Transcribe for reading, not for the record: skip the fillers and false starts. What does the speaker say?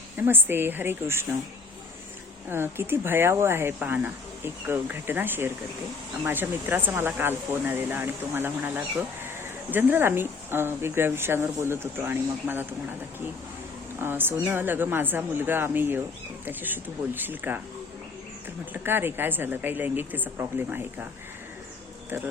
नमस्ते, हरे कृष्ण. किती भयावह आहे पाहना. एक घटना शेअर करते. माझ्या मित्राचा मला काल फोन आलेला आणि तो मला म्हणाला की जनरल आम्ही वेगळ्या विषयांवर बोलत होतो आणि मग मला तो म्हणाला की सोनल, अगं माझा मुलगा अमेय, त्याच्याशी तू बोलशील का? तर म्हटलं, का रे, काय झालं? काही लैंगिकतेचा प्रॉब्लेम आहे का? तर